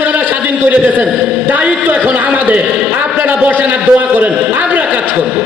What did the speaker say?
আপনারা স্বাধীন করে দিয়েছেন, দায়িত্ব এখন আমাদের। আপনারা বসেন আর দোয়া করেন, আমরা কাজ করব।